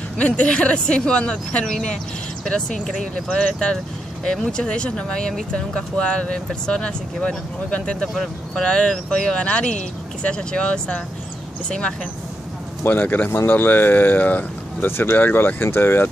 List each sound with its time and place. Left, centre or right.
0.2 s speech: left
2.8 s speech: centre
3.3 s speech: left
8.1 s speech: centre
8.6 s speech: centre
12.8 s speech: left
14.9 s speech: left